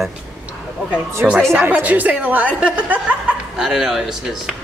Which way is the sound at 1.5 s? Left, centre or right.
Right.